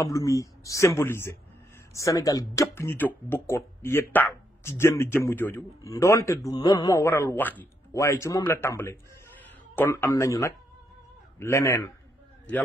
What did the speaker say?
Am lu muy symboliser. Sénégal gépp ñu jóg bëgg ko taal ci jënn jëmm jooju, ndoonte du moom moo waral wax ji, waaye ci moom la tàmbalee. Kon am nañu nag leneen.